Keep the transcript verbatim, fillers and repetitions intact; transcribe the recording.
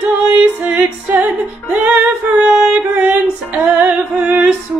Extend their fragrance ever sweet.